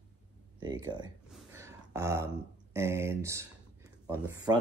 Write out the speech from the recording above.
There you go. And on the front